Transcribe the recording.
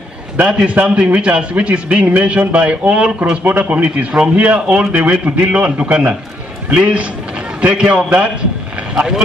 That is something which is being mentioned by all cross-border communities from here all the way to Dillo and Dukana. Please take care of that.